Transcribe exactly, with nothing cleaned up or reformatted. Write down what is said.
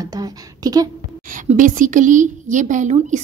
है, ठीक है। बेसिकली ये बैलून इस।